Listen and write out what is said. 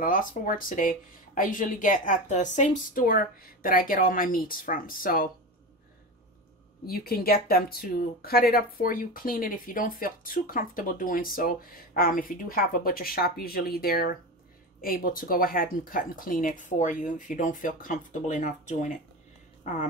A loss for words today. I usually get at the same store that I get all my meats from. So you can get them to cut it up for you, clean it if you don't feel too comfortable doing so. If you do have a butcher shop, usually they're able to go ahead and cut and clean it for you if you don't feel comfortable enough doing it.